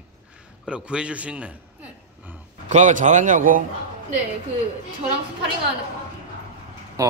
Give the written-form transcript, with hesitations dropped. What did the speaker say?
그래, 구해줄 수 있네. 네. 그 아가 잘하냐고? 네, 그 저랑 스파링하는.